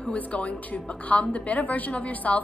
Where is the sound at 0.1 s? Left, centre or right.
Left.